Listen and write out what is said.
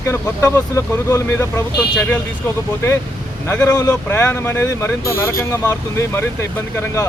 కొత్త బస్సుల కొనుగోలు మీద ప్రభుత్వం చర్యలు తీసుకోకపోతే నగరంలో ప్రయాణం అనేది మరింత నరకంగా మారుతుంది, మరింత ఇబ్బందికరంగా.